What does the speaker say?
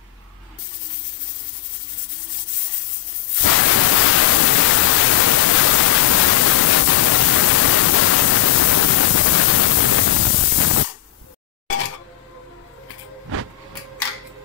(no speech)